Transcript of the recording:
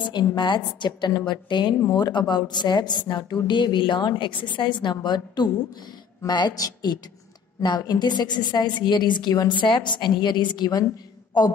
In Maths chapter number 10, more about shapes. Now today we learn exercise number 2, match it. Now in this exercise, here is given shapes and here is given